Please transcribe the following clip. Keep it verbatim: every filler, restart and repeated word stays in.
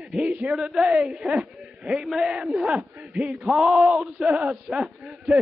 He's here today. Amen. He calls us to